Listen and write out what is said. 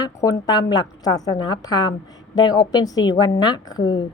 คนตามหลักศาสนาพราหมณ์แบ่งออกเป็นสี่วรรณะคือ